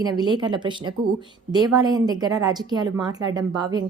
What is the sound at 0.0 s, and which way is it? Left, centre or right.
A woman's voice, centre.